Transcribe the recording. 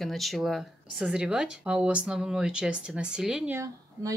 Начала созревать, а у основной части населения на